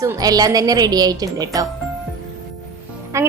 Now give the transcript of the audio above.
എല്ലാം തന്നെ റെഡി ആയിട്ടുണ്ട് കേട്ടോ. അങ്ങനെ.